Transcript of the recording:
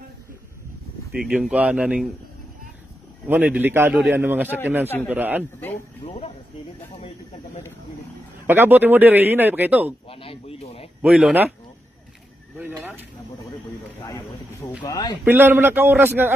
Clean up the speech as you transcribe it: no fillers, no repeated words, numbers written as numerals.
Tigyong ko ana ning mo ni delikado di ang mga sakyanan sing karaan. Pag-abot mo dire hinay pa kay to. Boylo na. Boylo na. Pila naman na ka oras nga.